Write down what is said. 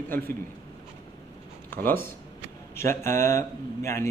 ألف جنيه. خلاص، شقة يعني.